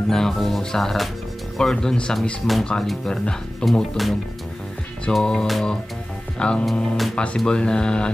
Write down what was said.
Na ako sa harap or dun sa mismong caliper na tumutunog. So ang possible na